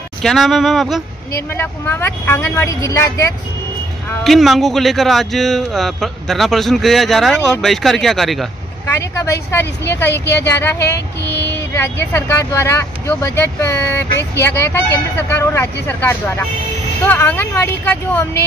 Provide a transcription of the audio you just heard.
क्या नाम है मैम आपका? निर्मला कुमावत, आंगनवाड़ी जिला अध्यक्ष। किन मांगों को लेकर आज धरना प्रदर्शन किया जा रहा है और बहिष्कार किया कार्य का? कार्य का बहिष्कार इसलिए किया जा रहा है कि राज्य सरकार द्वारा जो बजट पेश किया गया था केंद्र सरकार और राज्य सरकार द्वारा, तो आंगनवाड़ी का जो हमने